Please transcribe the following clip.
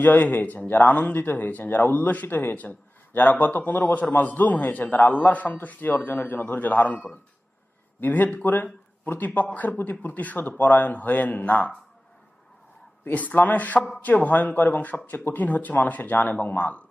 বিজয়ী হয়েছেন, যারা আনন্দিত হয়েছেন, যারা উল্লসিত হয়েছেন, যারা গত 15 বছর মাজলুম হয়েছেন, তারা আল্লাহর সন্তুষ্টি অর্জনের জন্য ধৈর্য ধারণ করুন। বিভেদ করে প্রতিপক্ষের প্রতি প্রতিশোধ পরায়ণ হয়েন না। ইসলামের সবচেয়ে ভয়ঙ্কর এবং সবচেয়ে কঠিন হচ্ছে মানুষের জান এবং মাল।